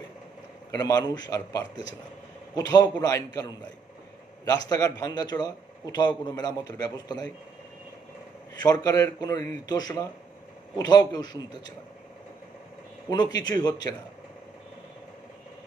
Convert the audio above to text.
কারণ মানুষ আর পারতেছে না। কোথাও কোনো আইন কানুন নাই, রাস্তাঘাট ভাঙ্গাচোরা, কোথাও কোনো মেরামতের ব্যবস্থা নাই, সরকারের কোনো নির্দেশনা কোথাও কেউ শুনতেছে না, কোনো কিছুই হচ্ছে না।